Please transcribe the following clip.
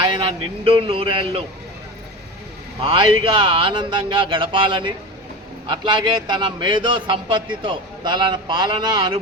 ఆయన నిండు నూరేళ్లు హాయిగా ఆనందంగా గడపాలని, అట్లాగే తన మేధో సంపత్తితో తన పాలనా.